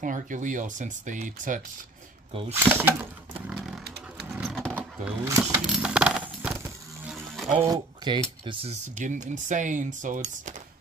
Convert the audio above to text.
Herculeo since they touched. Go shoot. Go shoot. Oh, okay. This is getting insane. So it's